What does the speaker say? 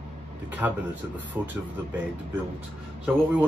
The cabinet at the foot of the bed built. So what we want